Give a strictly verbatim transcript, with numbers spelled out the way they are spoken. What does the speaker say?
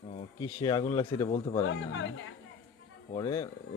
ও, কিসে আগুন লাগছে এটা বলতে পারেন না, না? পরে।